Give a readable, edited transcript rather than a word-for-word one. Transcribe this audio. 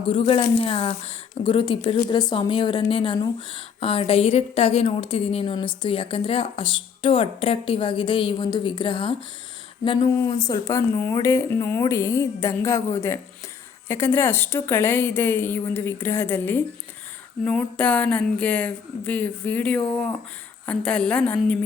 ಗುರುಗಳನ್ನೇ, ಗುರು ತಿಪ್ಪೇರುದ್ರ ಸ್ವಾಮಿಯವರನ್ನೇ ನಾನು ಡೈರೆಕ್ಟಾಗಿ ನೋಡ್ತಿದ್ದೀನಿ ಅನ್ನೋ ಅನ್ನಿಸ್ತು. ಯಾಕಂದರೆ ಅಷ್ಟು ಅಟ್ರ್ಯಾಕ್ಟಿವ್ ಆಗಿದೆ ಈ ಒಂದು ವಿಗ್ರಹ. ನಾನು ಒಂದು ಸ್ವಲ್ಪ ನೋಡಿ ನೋಡಿ ದಂಗಾಗೋದೆ, ಯಾಕಂದರೆ ಅಷ್ಟು ಕಳೆ ಇದೆ ಈ ಒಂದು ವಿಗ್ರಹದಲ್ಲಿ. ನೋಡ್ತಾ ನನಗೆ ವಿಡಿಯೋ ಅಂತ ಅಲ್ಲ, ನಾನು ನಿಮಗೆ.